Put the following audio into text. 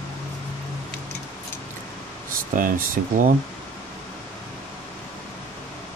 Ставим стекло.